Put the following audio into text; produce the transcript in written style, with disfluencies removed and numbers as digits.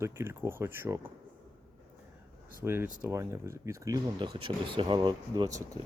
До кількох очок своє відставання від Клівленда, хоча досягало 20.